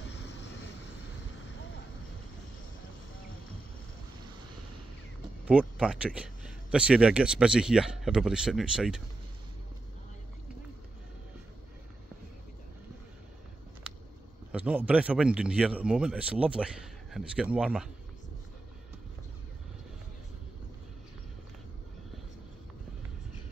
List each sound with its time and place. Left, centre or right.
0.1 s vehicle: left
5.4 s speech: centre
14.5 s speech: centre